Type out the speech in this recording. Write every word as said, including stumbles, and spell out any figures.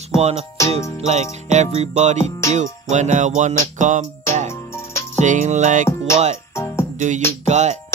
Wanna feel like everybody do when I wanna come back. Saying like, what do you got?